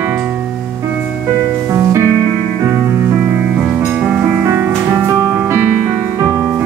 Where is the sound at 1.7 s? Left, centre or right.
Right.